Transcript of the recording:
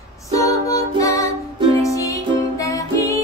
そうだ、嬉しいんだ。